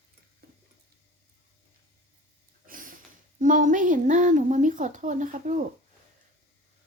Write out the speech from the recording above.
มองไม่เห็นหน้าหนูมามิขอโทษนะครับลูก